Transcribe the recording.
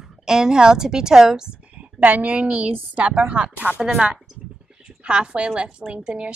Inhale, tippy toes. Bend your knees, step or hop, top of the mat. Halfway lift, lengthen your